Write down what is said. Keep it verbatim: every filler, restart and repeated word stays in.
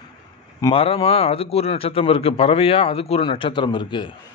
மரமா அதுக்கு ஒரு நட்சத்திரம் இருக்குது, பறவையா அதுக்கு ஒரு நட்சத்திரம் இருக்குது.